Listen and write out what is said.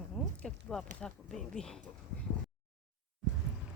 Kagwapo sa ako, baby.